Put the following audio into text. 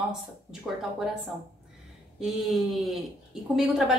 Nossa, de cortar o coração. E comigo trabalhou.